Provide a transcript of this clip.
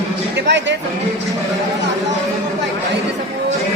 ते पाहिजे. समोर.